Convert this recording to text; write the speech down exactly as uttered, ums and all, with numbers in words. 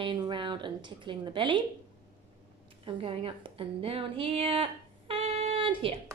Round and tickling the belly. I'm going up and down here and here.